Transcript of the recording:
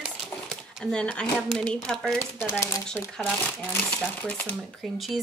And then I have mini peppers that I actually cut up and stuff with some cream cheese.